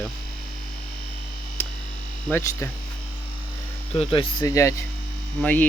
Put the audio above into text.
Бачите? Тут ось сидять мої.